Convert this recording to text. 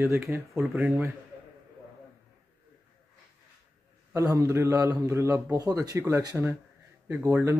ये देखें full print में, अल्हम्दुलिल्लाह अल्हम्दुलिल्लाह बहुत अच्छी कलेक्शन है। ये गोल्डन।